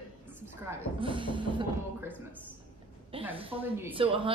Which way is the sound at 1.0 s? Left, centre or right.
Centre.